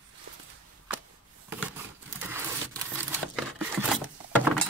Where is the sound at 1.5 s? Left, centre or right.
Centre.